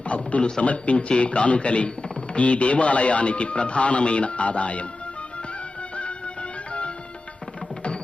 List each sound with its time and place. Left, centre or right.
0.1 s a man's voice: left